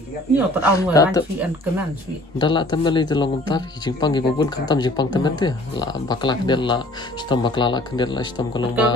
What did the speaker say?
Ni otot au nuai wan sui an kenan sui. Dala temen le long tar ki jingpang ki babun khamtam jingpang temen te la bakla khandel la stom bakla la khandel la stom kolong ba.